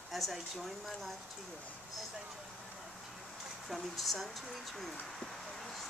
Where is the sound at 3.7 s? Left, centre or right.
Centre.